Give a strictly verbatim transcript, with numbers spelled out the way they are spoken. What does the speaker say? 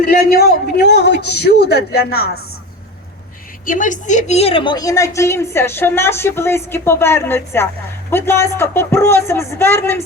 Для нього, в нього чудо для нас. І ми всі віримо і надіємося, що наші близькі повернуться. Будь ласка, попросимо, звернемося.